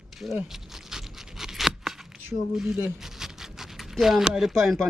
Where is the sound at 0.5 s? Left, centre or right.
Centre.